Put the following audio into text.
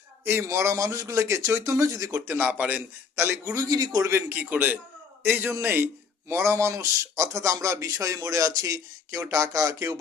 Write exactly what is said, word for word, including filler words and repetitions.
এই মরা মানুষগুলোকে চৈতন্য যদি করতে না পারেন, তাহলে গুরুগিরি করবেন কি করে? এই জন্যেই মরা মানুষ, অর্থাৎ আমরা বিষয়ে মরে আছি, কেউ টাকা, কেউ।